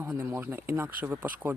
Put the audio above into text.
Не можна, інакше ви пошкоджуєте.